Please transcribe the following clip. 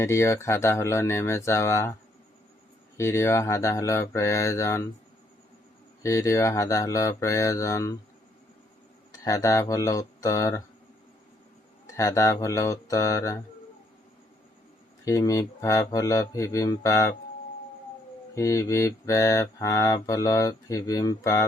নেরিয় খাদা হলো নেমে যাওয়া। হিরিয় হাদা হলো প্রয়োজন। হিরিয় হাদা হলো প্রয়োজন। থেদাপ হলো উত্তর। থেদাপ হলো উত্তর। ফিমিভাপ হলো ফিবিমপাপ। ফিবিপাপ হলো ফিবিমপাপ।